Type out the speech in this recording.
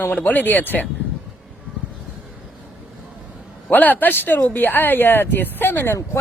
বলে দিয়েছে, ওয়ালা তাশতারু বিআয়াতি সামানান।